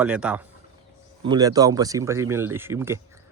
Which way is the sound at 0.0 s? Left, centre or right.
Centre.